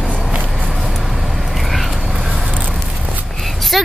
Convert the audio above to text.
So